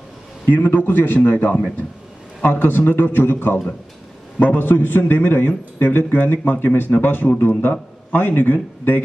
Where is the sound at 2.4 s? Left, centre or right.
Left.